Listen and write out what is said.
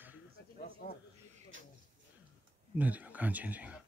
那地方刚进去。